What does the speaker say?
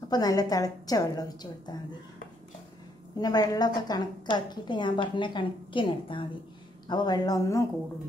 അപ്പോൾ നല്ല തിളച്ച വെള്ളം ഒഴിച്ച് കൊടുത്താൽ മതി. പിന്നെ വെള്ളമൊക്കെ കണക്കാക്കിയിട്ട് ഞാൻ പറഞ്ഞ കണക്കിനെടുത്താൽ മതി. അപ്പോൾ വെള്ളമൊന്നും കൂടില്ല.